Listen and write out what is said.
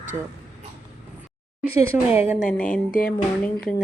അതിനുശേഷം വേഗം തന്നെ എന്റെ മോർണിംഗ് ഡ്രിങ്ക്.